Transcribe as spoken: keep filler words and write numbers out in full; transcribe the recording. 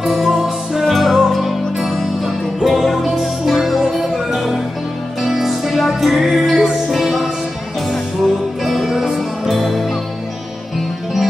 Το ξέρω, κι απ' τον πόνο σου υποφέρω, της φυλακής σου θα σπάσω τα δέσμα.